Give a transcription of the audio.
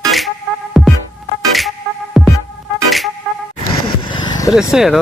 तर यसो हेर्दा।